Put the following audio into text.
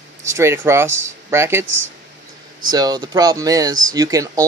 Straight across brackets. So the problem is you can